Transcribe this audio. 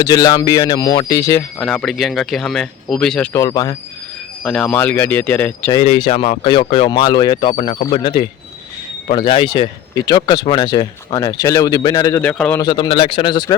જ લાંબી અને મોટી છે અને આપણી ગેંગ આખી સામે ઊભી છે સ્ટોલ પાસે અને આ માલગાડી અત્યારે જઈ રહી છે. આમાં કયો કયો માલ હોય એ તો આપણને ખબર નથી, પણ જાય છે એ ચોક્કસપણે છે. અને છેલ્લે સુધી બન્યા રહેજો, દેખાડવાનું છે તમને. લાઈક અને સબસ્ક્રાઈબ.